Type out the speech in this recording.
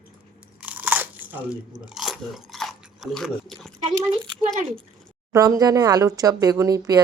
রমজানে আলুর চপ, বেগুনি, পেঁয়াজ।